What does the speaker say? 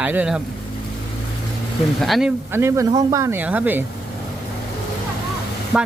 ายด้วยนะครับ อันนี้เป็นห้องบ้านเนี่ยครับพี่ บ้าน